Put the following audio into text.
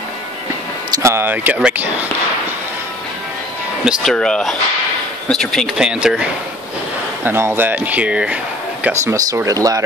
Got like Mr. Pink Panther and all that in here. Got some assorted ladder.